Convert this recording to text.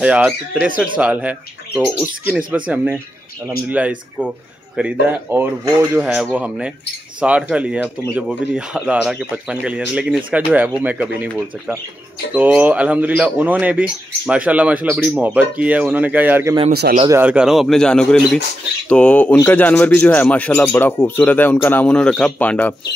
हयात 63 साल है, तो उसकी निस्बत से हमने अल्हम्दुलिल्लाह इसको ख़रीदा है। और वो जो है वो हमने 60 का लिया है, तो मुझे वो भी नहीं याद आ रहा कि 55 का लिया है, लेकिन इसका जो है वो मैं कभी नहीं भूल सकता। तो अल्हम्दुलिल्लाह उन्होंने भी माशाल्लाह माशाल्लाह बड़ी मोहब्बत की है। उन्होंने कहा यार कि मैं मसाला तैयार कर रहा हूँ अपने जानवर के लिए भी, तो उनका जानवर भी जो है माशाल्लाह बड़ा खूबसूरत है। उनका नाम उन्होंने रखा पांडा।